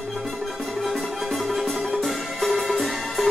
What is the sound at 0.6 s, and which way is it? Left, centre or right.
Music, centre.